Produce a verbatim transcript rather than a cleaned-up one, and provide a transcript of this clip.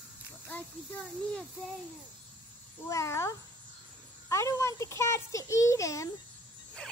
But like you don't need a banger. Well, I don't want the cats to eat him.